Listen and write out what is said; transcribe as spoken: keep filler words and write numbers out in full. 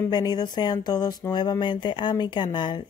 Bienvenidos sean todos nuevamente a mi canal.